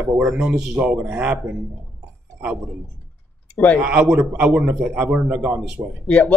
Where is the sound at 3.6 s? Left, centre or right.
Left.